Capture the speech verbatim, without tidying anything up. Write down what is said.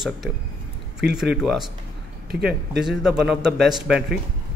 सकते हो, feel free to ask, ठीक है। This is the one of the best battery.